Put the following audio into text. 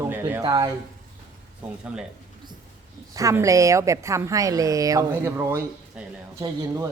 เป็นตาย ส่งชำแหละ ทำแล้วแบบทำให้แล้ว ทำให้เรียบร้อย ใช่แล้ว แช่เย็นด้วย